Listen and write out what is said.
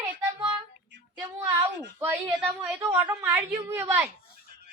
ખેતરમાં તે હું આવું પછી ખેતરમાં એ તો ઓટો મારી ગયું હું એ બાજ.